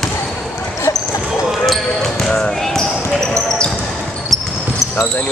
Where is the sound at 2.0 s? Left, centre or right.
Centre.